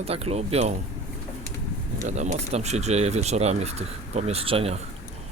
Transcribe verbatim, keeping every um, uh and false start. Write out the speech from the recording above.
Tak lubią. Nie wiadomo, co tam się dzieje wieczorami w tych pomieszczeniach.